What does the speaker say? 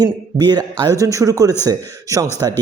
বিয়ের আয়োজন শুরু করেছে সংস্থাটি।